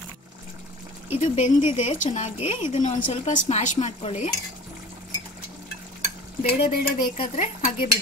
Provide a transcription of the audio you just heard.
ಇದು ಬೆಂದಿದೆ ಚೆನ್ನಾಗಿ. ಇದನ್ನು ಒಂದು ಸ್ವಲ್ಪ ಸ್ಮ್ಯಾಶ್ ಮಾಡ್ಕೊಳ್ಳಿ. ಬೇಳೆ ಬೇಳೆ ಬೇಕಾದರೆ ಹಾಗೆ ಬಿಡಿ.